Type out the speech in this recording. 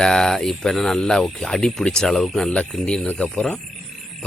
இப்போ என்ன நல்லா அடி பிடிச்ச அளவுக்கு நல்லா கிண்டினதுக்கப்புறம்.